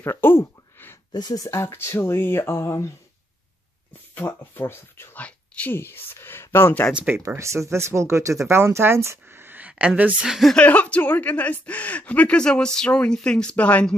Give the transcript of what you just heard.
Oh, this is actually 4th of July. Jeez. Valentine's paper. So this will go to the Valentine's. And this I have to organize because I was throwing things behind.